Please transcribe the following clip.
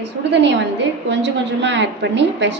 சுடுதண்ணியை வந்து கொஞ்சம் கொஞ்சமாக ஆட் பண்ணி